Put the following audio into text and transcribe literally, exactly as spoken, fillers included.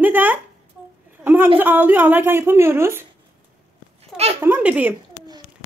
Neden? Ama Hamza ağlıyor. Ağlarken yapamıyoruz. Tamam bebeğim.